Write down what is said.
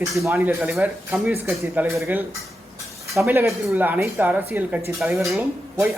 கட்சி மாநில தலைவர், கம்யூனிஸ்ட் கட்சி தலைவர்கள், தமிழகத்தில் உள்ள அனைத்து அரசியல் கட்சி தலைவர்களும் போய்.